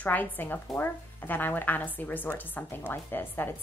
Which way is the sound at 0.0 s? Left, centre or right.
Left.